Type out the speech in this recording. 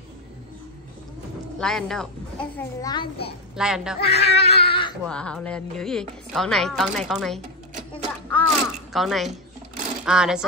Lion đâu? It's a lion. Lion đâu? Wow, lion dữ gì? Con này, con này, con này. It's a R. Con này. À, that's.